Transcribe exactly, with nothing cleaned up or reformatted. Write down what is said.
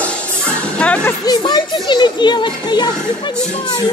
А это с ней мальчик или девочка? Я ж не понимаю.